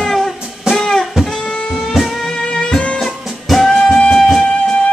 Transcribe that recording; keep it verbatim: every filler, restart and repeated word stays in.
(no speech)